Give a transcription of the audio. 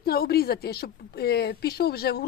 Обрізати, щоб пішов вже в.